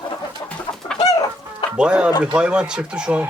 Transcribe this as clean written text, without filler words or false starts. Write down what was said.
Bayağı bir hayvan çıktı şu an.